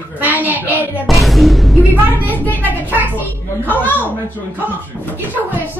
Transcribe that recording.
Find that ass in the backseat. You be riding this dick like a taxi. Come on. Come on. Get your ass.